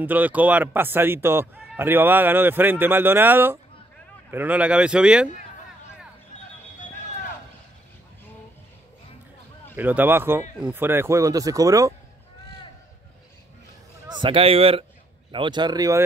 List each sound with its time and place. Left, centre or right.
0.0 s speech: centre
9.8 s speech: centre
14.0 s speech: centre